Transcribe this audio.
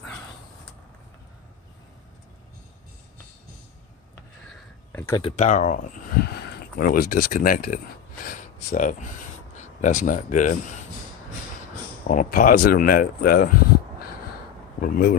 And cut the power on when it was disconnected. So that's not good. On a positive note, though, we're moving.